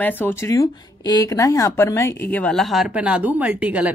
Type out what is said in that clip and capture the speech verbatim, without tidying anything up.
मैं सोच रही हूँ एक ना यहाँ पर मैं ये वाला हार पहना दूं मल्टी कलर।